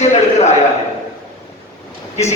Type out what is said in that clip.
लड़कर आया है। किसी।